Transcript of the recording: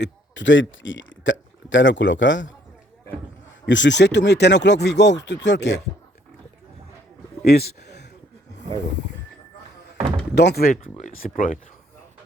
Today 10 o'clock, huh? You said to me 10 o'clock we go to Turkey. Is don't wait, Sprite.